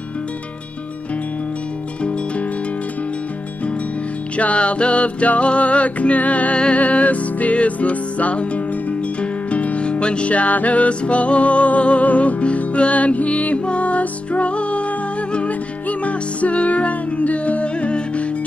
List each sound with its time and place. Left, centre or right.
4.4 s music: left